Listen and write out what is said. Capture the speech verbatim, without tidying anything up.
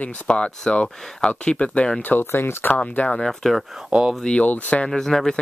Spot, so I'll keep it there until things calm down after all of the old sanders and everything.